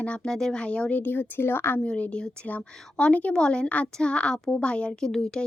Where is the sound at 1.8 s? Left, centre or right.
Left.